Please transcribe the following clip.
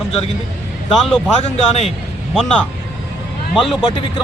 జరిగింది. దానిలో భాగంగానే మొన్న మల్లు భట్టి.